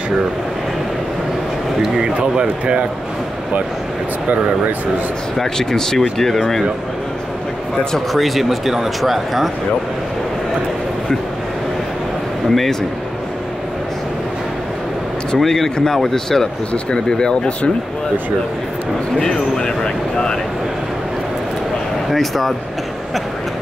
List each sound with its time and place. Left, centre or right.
2.0 s speech: right
5.4 s speech: centre
8.1 s speech: centre
12.4 s a man's voice: centre
15.3 s speech: centre
16.7 s speech: left
19.1 s speech: left
22.1 s speech: centre